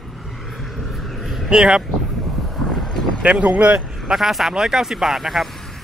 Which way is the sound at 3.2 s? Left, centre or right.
Right.